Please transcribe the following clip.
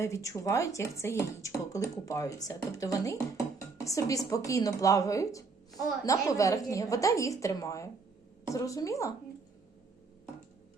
Відчувають, як це яєчко, коли купаються. Тобто вони собі спокійно плавають на О, я его поверхні, вода їх тримає. Зрозуміла?